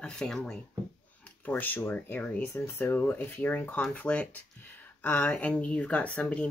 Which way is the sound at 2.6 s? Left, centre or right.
Left.